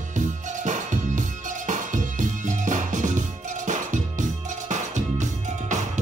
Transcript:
(no speech)